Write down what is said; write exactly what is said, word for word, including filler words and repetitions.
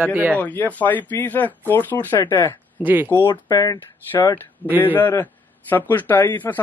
ये देखो, ये five piece coat suit set है जी, coat pant shirt blazer सब कुछ टाई इसमें।